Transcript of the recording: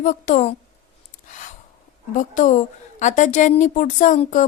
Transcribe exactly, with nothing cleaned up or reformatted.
भक्तो भक्तो आता ज्यांनी पुढचा अंक.